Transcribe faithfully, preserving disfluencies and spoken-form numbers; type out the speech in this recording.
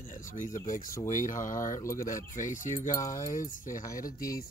He's a big sweetheart. Look at that face, you guys. Say hi to Diesel.